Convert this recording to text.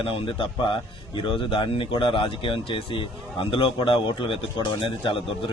ఉంది తప్ప ఈ రోజు దాన్ని కూడా రాజకీయం చేసి అందులో కూడా ఓట్లు వెతుక్కోవడం అనేది చాలా దురదృష్టం.